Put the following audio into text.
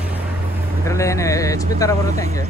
ಇದರಲ್ಲಿ ಏನು HP ಥರ ಬರುತ್ತೆ ಹೆಂಗೆ?